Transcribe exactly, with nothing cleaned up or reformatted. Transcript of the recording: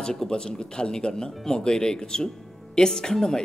आजको वचनको थालनी गर्न म गइरहेको छु। यस खण्डमा।